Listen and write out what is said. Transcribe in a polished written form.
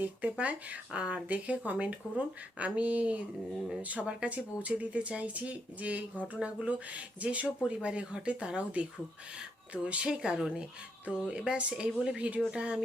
দেখতে পায় আর দেখে কমেন্ট করুন। আমি সবার কাছে পৌঁছে দিতে চাইছি যে এই ঘটনাগুলো যেসব পরিবারে ঘটে তারাও দেখুক, তো সেই কারণে। তো ব্যাস, এই বলে ভিডিওটা আমি।